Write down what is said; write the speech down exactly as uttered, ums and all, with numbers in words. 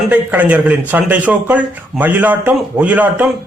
சண்டை கலைஞர்களின் சண்டை ஷோக்கள், மயிலாட்டம், ஒயிலாட்டம்.